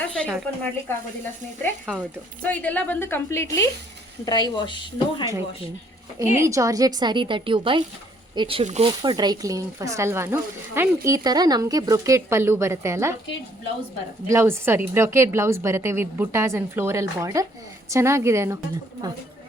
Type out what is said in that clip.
Sari open ಮಾಡ್ಲಿಕ್ಕೆ ಆಗೋದಿಲ್ಲ ಸ್ನೇಹಿತರೆ. ಸೊ ಇದೆಲ್ಲ ಬಂದು completely dry wash, no hand wash. Any georgette saree that you buy, it should go for dry cleaning first ಅಲ್ವಾನು? And ಈ ಥರ ನಮಗೆ ಬ್ರೊಕೇಟ್ ಪಲ್ಲು ಬರುತ್ತೆ ಅಲ್ಲ? ಬ್ಲೌಸ್ ಬರುತ್ತೆ. ಬ್ಲೌಸ್, ಸಾರಿ, ಬ್ರೊಕೇಟ್ ಬ್ಲೌಸ್ ಬರುತ್ತೆ with buttas and floral border. ಚೆನ್ನಾಗಿದೆ. ಹಾಂ.